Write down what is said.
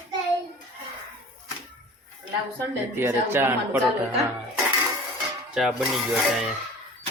એટલે આવું સન્ડે. અત્યારે ચા અને પરોઠા. હા, ચા બની ગયો છે અહીંયા.